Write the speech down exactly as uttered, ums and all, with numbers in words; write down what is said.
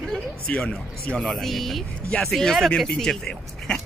¿Sí o no? ¿Sí o no, la Sí. neta? Ya sé que yo estoy bien pinche sí. feo.